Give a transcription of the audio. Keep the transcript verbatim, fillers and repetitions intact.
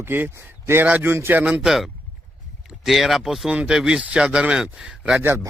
की तेरा जूनच्या नंतर तेरापासून ते वीसच्या दरम्यान राज्यात.